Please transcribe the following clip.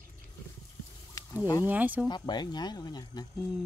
Nó bị ngái xuống. Táp bể nhái luôn cả nhà nè. Ừ.